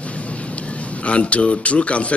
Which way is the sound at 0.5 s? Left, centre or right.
Left.